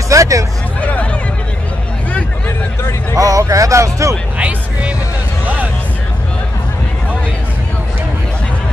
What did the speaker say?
Seconds. Oh, okay. I thought it was 2. Ice cream with those gloves. Always.